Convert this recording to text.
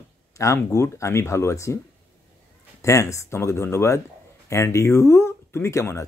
I'm good, আমি ভালো আছি। Thanks, তোমাকে ধন্যবাদ। And you, তুমি কেমন আছো?